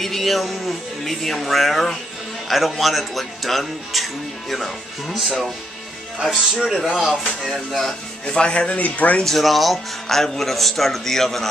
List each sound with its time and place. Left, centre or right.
0.0 s speech: centre
7.5 s speech: centre
8.4 s speech: left
9.2 s speech: centre